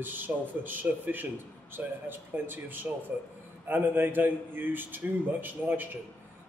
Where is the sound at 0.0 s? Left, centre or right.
Right.